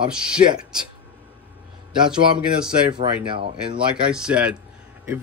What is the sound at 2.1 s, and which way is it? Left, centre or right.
Speech, centre.